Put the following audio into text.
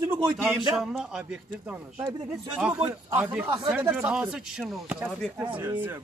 Sözümü qoy deyim də. Danışanda obyektiv danış. Bəy, bir dəqiqə sözümü qoy axıra qədər Sən gör hansı kişinin olsan, obyektiv danış.